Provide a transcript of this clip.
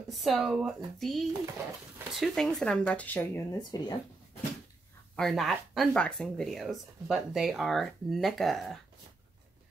So the two things that I'm about to show you in this video are not unboxing videos, but they are NECA.